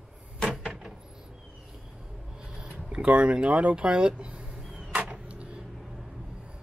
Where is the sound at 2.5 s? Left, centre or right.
Centre.